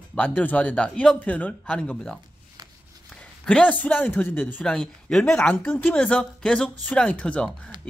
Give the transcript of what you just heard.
만들어줘야 된다. 이런 표현을 하는 겁니다. 그래야 수량이 터진대도 수량이 열매가 안 끊기면서 계속 수량이 터져.